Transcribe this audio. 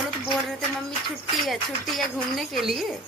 लोग बोल रहे थे मम्मी छुट्टी है, छुट्टी है घूमने के लिए।